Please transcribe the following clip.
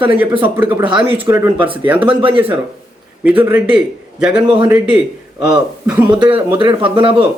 చెప్పేసి అప్పటికప్పుడు హామీ ఇచ్చుకున్నటువంటి పరిస్థితి. ఎంతమంది పనిచేశారు? మిథున్ రెడ్డి, జగన్మోహన్ రెడ్డి, ముద్రగడ పద్మనాభం.